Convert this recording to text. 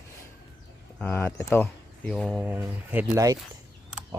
At ito, yung headlight.